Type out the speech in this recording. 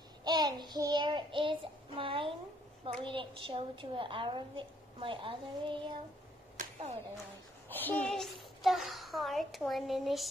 And here is mine, but we didn't show to my other video. Oh, it is. Here's the heart one in the.